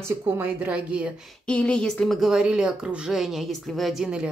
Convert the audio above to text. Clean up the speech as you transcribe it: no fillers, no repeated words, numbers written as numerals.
Мои дорогие. Или если мы говорили окружение, если вы один или